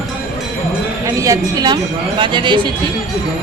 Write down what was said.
আমি যাচ্ছিলাম, বাজারে এসেছি।